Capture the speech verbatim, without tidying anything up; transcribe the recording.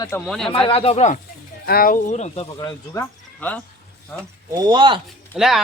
તો મોને મારી વાત સાંભળો. આ હું રમતો પકડાયો જુગા. હા. હા. ઓવા. એટલે.